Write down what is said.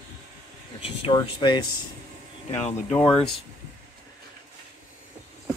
Extra storage space down on the doors.